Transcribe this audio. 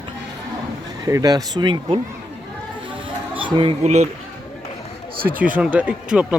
এটা swimming pool. Swimming পুলের সিচুয়েশনটা একটু আপনার।